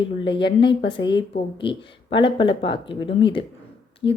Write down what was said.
உள்ள எண்ணெய் பசையை போக்கி பளபளப்பாக்கிவிடும் இது.